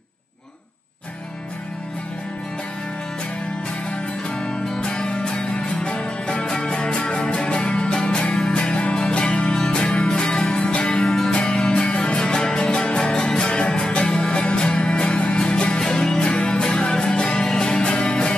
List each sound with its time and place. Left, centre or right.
4.4 s music: centre